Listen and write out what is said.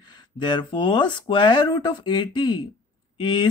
Therefore, square root of 80 is